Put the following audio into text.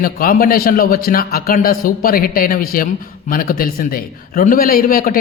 కాంబినేషన్లో వచ్చిన అఖండ super hit అయిన విషయం మనకు తెలిసిందే. 2021.